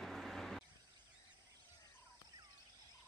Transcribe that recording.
(no speech)